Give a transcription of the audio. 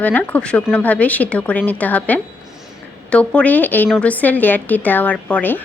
না, খুব শুকনোভাবে সিদ্ধ করে নিতে হবে। তো উপরে এই নুডলসের লেয়ারটি দেওয়ার পরে।